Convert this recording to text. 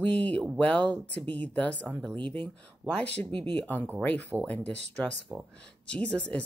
We well to be thus unbelieving? Why should we be ungrateful and distrustful? Jesus is